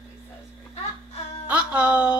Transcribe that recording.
Uh-oh.